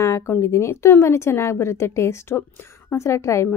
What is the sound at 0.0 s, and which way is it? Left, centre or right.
A woman's voice, left.